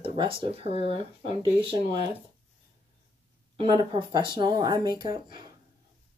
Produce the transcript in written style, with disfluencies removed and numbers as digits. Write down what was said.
The rest of her foundation with. I'm not a professional at makeup.